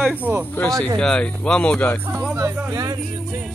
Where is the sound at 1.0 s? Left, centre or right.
Centre.